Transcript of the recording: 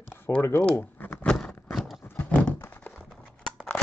4 to go.